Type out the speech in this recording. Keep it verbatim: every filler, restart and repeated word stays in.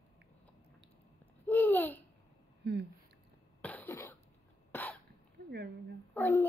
Nene. Hı. Görmürəm. O.